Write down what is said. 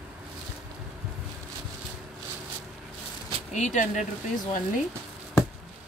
800 rupees only.